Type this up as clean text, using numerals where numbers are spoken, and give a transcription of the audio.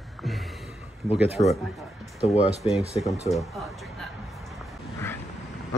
We'll get through it. The worst being sick on tour. Oh, drink that.